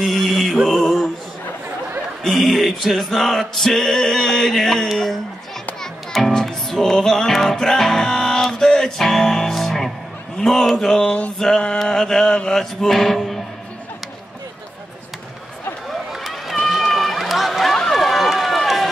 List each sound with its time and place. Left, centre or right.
0.0 s mantra: centre
2.2 s music: centre
6.1 s music: centre
11.1 s mantra: left
11.3 s a sound: centre
12.5 s music: centre
15.9 s run: centre